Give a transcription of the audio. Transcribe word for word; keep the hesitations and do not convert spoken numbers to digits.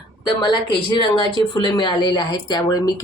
तर मला केशरी रंगाची फुलं मिळालेली आहेत, त्यामुळे मी.